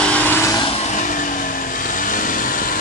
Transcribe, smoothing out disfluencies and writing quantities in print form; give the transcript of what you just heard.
(no speech)